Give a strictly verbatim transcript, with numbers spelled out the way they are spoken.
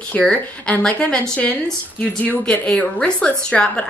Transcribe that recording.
Secure. And like I mentioned, you do get a wristlet strap, but